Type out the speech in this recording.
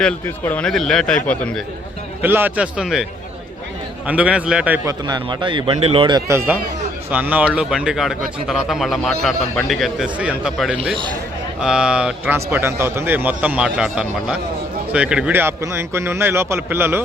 వీడియోలు తీసుకోవడం అనేది లేట్ అయిపోతుంది, పిల్ల వచ్చేస్తుంది, అందుకనే లేట్ అయిపోతున్నాయి అనమాట. ఈ బండి లోడ్ ఎత్తేద్దాం. సో అన్న వాళ్ళు బండి కాడికి వచ్చిన తర్వాత మళ్ళీ మాట్లాడతాను. బండికి ఎత్తేసి ఎంత పడింది, ట్రాన్స్పోర్ట్ ఎంత అవుతుంది మొత్తం మాట్లాడతాను మళ్ళీ. సో ఇక్కడ వీడియో ఆపుకుందాం. ఇంకొన్ని ఉన్నాయి లోపల పిల్లలు.